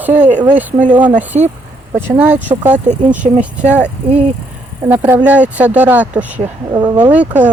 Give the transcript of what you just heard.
Весь мільйон осіб починають шукати інші місця і направляються до ратуші великої.